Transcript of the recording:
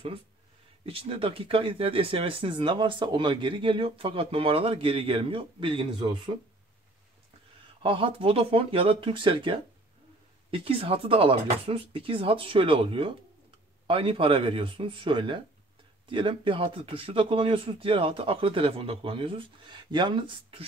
İçinde dakika, internet, SMS'iniz ne varsa onlar geri geliyor. Fakat numaralar geri gelmiyor. Bilginiz olsun. Ha hat Vodafone ya da Turkcell'ken ikiz hatı da alabiliyorsunuz. İkiz hat şöyle oluyor. Aynı para veriyorsunuz. Şöyle. Diyelim bir hatı tuşlu da kullanıyorsunuz. Diğer hatı akıllı telefonda kullanıyorsunuz. Yalnız tuş